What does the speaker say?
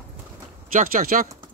Ciach, ciach, ciach.